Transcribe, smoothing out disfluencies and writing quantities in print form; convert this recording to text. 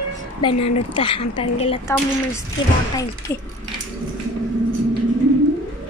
Mennään nyt tähän penkille. Tää on mun mielestä kiva penkki.